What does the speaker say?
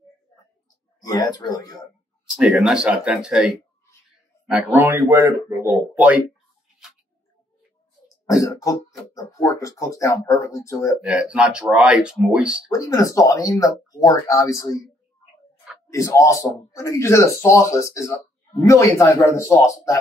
Yeah, it's really good. You got a nice al dente macaroni with it, with a little bite. The pork just cooks down perfectly to it. Yeah, it's not dry, it's moist. But even the sauce, I mean, even the pork obviously is awesome. But if you just had a sauceless, is a million times better than sauce. That.